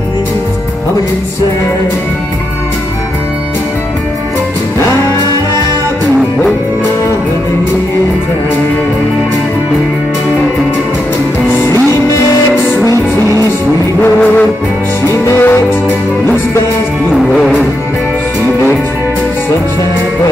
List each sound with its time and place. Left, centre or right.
15.3 s music: left
17.1 s music: centre